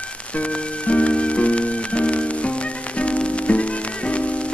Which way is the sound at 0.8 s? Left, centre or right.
Left.